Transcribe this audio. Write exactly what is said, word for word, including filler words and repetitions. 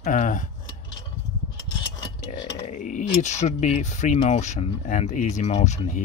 Uh, it should be free motion and easy motion here.